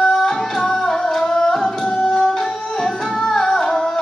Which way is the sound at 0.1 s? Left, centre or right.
Centre.